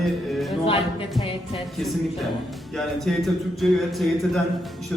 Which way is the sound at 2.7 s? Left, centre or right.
Centre.